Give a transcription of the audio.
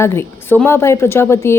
નાગરિક સોમાભાઈ પ્રજાપતિએ.